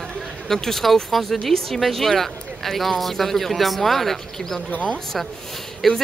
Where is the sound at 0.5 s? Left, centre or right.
Centre.